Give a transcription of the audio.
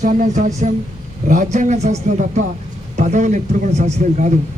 శాశ్వతం, రాజ్యాంగం శాశ్వతం తప్ప పదవులు ఎప్పుడు కూడా శాశ్వతం కాదు.